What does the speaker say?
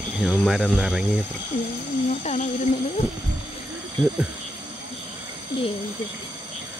അവന്മാരൊന്ന് ഇറങ്ങിയപ്പോൾ ഇങ്ങോട്ടാണോ വരുന്നത്?